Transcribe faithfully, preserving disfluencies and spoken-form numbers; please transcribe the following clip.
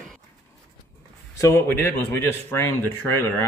So what we did was we just framed the trailer.